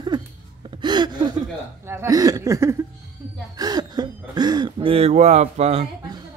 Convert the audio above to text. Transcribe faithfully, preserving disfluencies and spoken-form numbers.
La Raquel. Mi guapa.